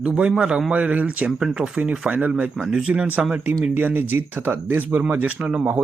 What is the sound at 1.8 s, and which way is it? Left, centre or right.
Speech, right.